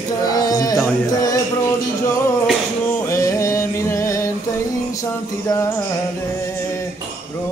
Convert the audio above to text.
Prodigiosu, eminente in santidade.